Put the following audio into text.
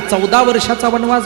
14 वर्षाचा वनवास.